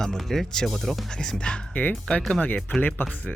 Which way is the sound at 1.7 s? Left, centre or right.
Left.